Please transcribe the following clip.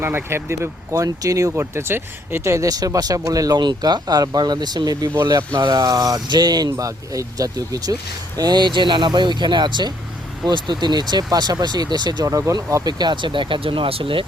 নানা খেপ দিবে, কন্টিনিউ করতেছে। এটা এদেশের ভাষা বলে লঙ্কা, আর বাংলাদেশে মেবি বলে আপনারা ড্রেন বা এই জাতীয় কিছু। এই যে নানা ভাই ওইখানে আছে, প্রস্তুতি নিচ্ছে। পাশাপাশি এদেশের জনগণ অপেক্ষা আছে দেখার জন্য আসলে।